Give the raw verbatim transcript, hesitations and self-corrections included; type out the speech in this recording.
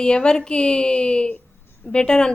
ఎవరికి బెటర్?